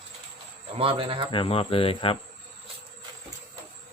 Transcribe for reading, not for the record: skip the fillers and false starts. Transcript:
เดี๋ยวมอบเลยนะครับ มอบเลยครับ